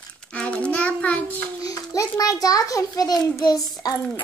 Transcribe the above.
I got nail polish. Look, my dog can fit in this.